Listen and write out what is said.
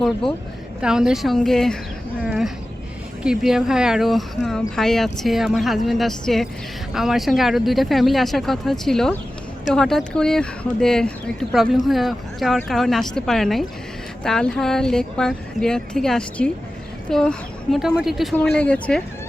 করব। তা আমাদের সঙ্গে কিবরিয়া ভাই, আরও ভাই আছে, আমার হাজব্যান্ড আসছে, আমার সঙ্গে আরও দুইটা ফ্যামিলি আসার কথা ছিল। তো হঠাৎ করে ওদের একটু প্রবলেম হয়ে যাওয়ার কারণে আসতে পারে নাই। তা আলহা লেক পার্ক রিয়াদ থেকে আসছি, তো মোটামুটি একটু সময় লেগেছে।